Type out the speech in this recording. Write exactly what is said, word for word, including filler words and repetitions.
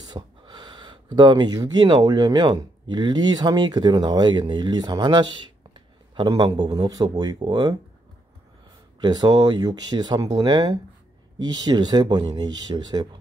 그 다음에 육이 나오려면 일, 이, 삼이 그대로 나와야겠네. 일, 이, 삼 하나씩. 다른 방법은 없어 보이고. 그래서 육 씨 삼분의 이 씨 일 세 번이네. 이 씨 일 세 번.